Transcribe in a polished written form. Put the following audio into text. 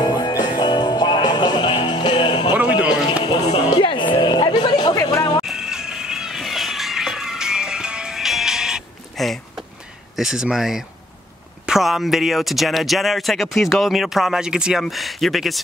What are we doing? Yes, everybody, okay, what I want. Hey, this is my prom video to Jenna. Jenna Ortega, please go with me to prom. As you can see, I'm your biggest